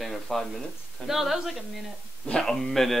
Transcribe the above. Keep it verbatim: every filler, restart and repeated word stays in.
Five minutes? Ten minutes? No, that was like a minute. Yeah, a minute.